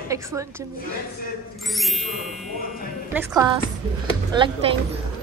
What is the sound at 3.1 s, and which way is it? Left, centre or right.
A woman's voice, centre.